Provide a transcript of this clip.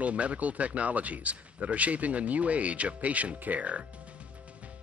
Medical technologies that are shaping a new age of patient care.